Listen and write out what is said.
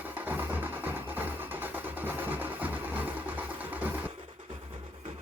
(no speech)